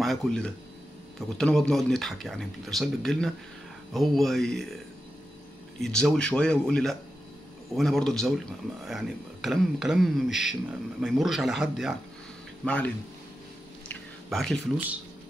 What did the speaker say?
معايا كل ده. فكنت أنا وهو بنقعد نضحك يعني، الرسائل بتجيلنا، هو يتزاول شوية ويقول لي لا، وأنا برضه اتزاول، يعني كلام مش ما يمرش على حد يعني. ما علينا. بعت لي الفلوس.